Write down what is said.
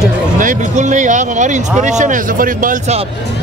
नहीं, बिल्कुल नहीं, आप हमारी इंस्पिरेशन है ज़फ़र इकबाल साहब।